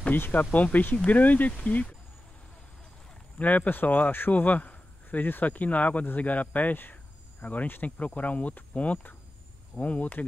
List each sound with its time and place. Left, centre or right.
0.1 s speech: left
3.3 s speech: left